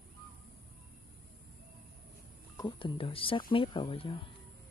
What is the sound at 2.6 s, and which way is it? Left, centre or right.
Speech, left.